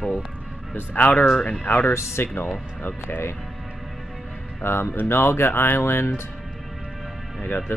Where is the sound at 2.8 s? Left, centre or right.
Left.